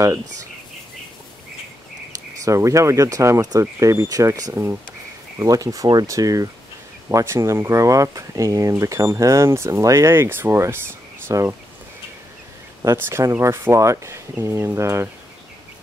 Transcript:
So we have a good time with the baby chicks, and we're looking forward to watching them grow up and become hens and lay eggs for us. So that's kind of our flock, and